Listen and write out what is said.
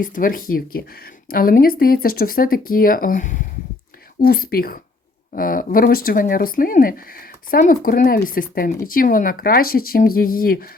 Верхівки. Але мені здається, що все-таки успіх вирощування рослини саме в кореневій системі. І чим вона краще, чим її